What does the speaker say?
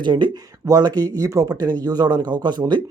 చేయండి. వాళ్ళకి ఈ ప్రాపర్టీ అనేది యూజ్ అవడానికి అవకాశం ఉంది.